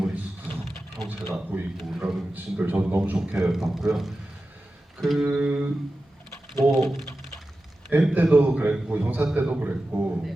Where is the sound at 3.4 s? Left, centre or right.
Centre.